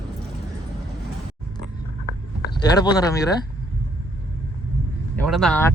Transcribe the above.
എവിടെ പോകുന്ന റമീറ? നമ്മുടെ.